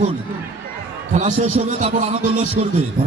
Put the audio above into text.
খেলা শেষ হবে, তারপর আনন্দ উল্লাস করবে।